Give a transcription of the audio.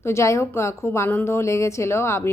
তো যাই হোক, খুব আনন্দ লেগেছিলো।